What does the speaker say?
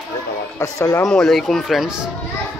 अस्सलामुअलैकुम फ्रेंड्स।